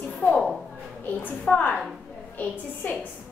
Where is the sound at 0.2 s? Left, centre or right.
Left.